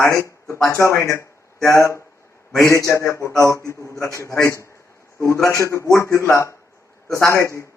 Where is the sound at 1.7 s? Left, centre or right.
Left.